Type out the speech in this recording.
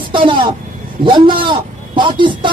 असताना यांना पाकिस्तान.